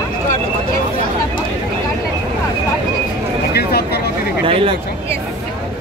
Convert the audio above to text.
Dialogue.